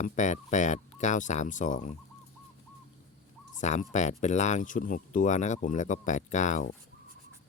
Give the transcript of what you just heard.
388 932 38 เป็นล่างชุด 6 ตัวนะครับผมแล้วก็ 89